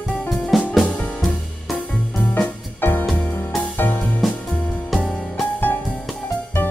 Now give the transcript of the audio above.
(no speech)